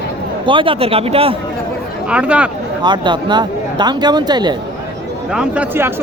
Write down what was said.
কয় দাঁতের গাভীটা? 8 দাঁত। 8 দাঁত না? দাম কেমন চাইলে? দাম চাচ্ছি 100।